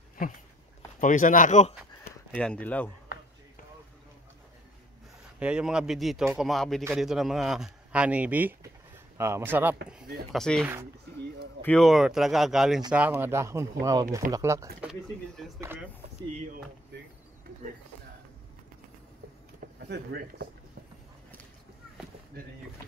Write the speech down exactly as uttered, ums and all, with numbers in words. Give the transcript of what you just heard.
Pawisan na ako. Ayan, dilaw. Kaya yung mga bee dito, kung makabili ka dito ng mga honeybee, ah, masarap. Kasi pure talaga galing sa mga dahon, mga bulaklak. Have you seen his Instagram? C E O thing. Bricks. I said bricks. Then you.